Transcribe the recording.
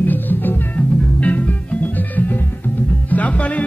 Safari.